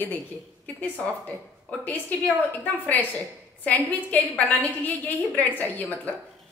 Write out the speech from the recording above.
ये देखिए कितनी सॉफ्ट है और टेस्टी भी है और एकदम फ्रेश है। सैंडविच के बनाने के लिए यही ब्रेड चाहिए मतलब।